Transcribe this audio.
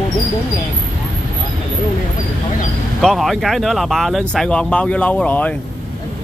44 ngàn. Rồi, mày giữ luôn đi, không có tiền thối đâu. Con hỏi cái nữa là bà lên Sài Gòn bao nhiêu lâu rồi?